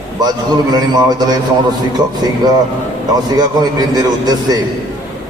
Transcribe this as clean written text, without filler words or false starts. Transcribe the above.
বাজকুল মিলনী মহাবিদ্যালয়ের সমস্ত শিক্ষক, শিক্ষিকা এবং শিক্ষাকর্মী বৃন্দের উদ্দেশ্যে।